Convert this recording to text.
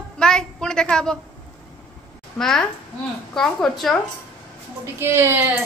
Bye, ପୁଣି ଦେଖା ହବ। ମା, କଣ କରୁଛ? ମୁଁ ଟିକେ।